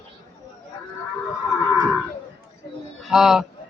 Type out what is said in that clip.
হ্যাঁ।